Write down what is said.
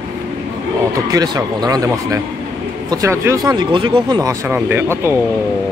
特急列車がこう並んでますね。こちら13時55分の発車なんで、あと